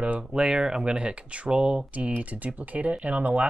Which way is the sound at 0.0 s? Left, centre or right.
Right.